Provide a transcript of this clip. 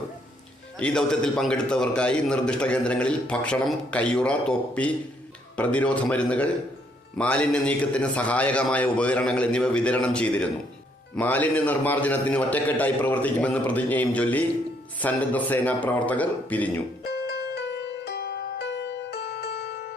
ഈ ദൗത്യത്തിൽ പങ്കെടുത്തവർക്കായി നിർദ്ദിഷ്ട കേന്ദ്രങ്ങളിൽ ഭക്ഷണം, കയ്യുറ, തൊപ്പി, പ്രതിരോധ മരുന്നുകൾ, മാലിന്യ നീക്കത്തിന് സഹായകമായ ഉപകരണങ്ങൾ എന്നിവ വിതരണം ചെയ്തിരുന്നു. മാലിന്യ നിർമ്മാർജ്ജനത്തിന് ഒറ്റക്കെട്ടായി പ്രവർത്തിക്കുമെന്ന് പ്രതിജ്ഞയും ചൊല്ലി സന്നദ്ധ സേനാ പ്രവർത്തകർ പിരിഞ്ഞു.